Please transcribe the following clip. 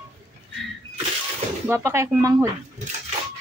Gwapa kay kong manghod.